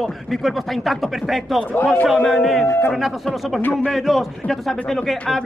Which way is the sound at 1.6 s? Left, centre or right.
Left.